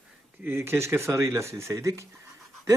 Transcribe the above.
Keşke sarıyla silseydik.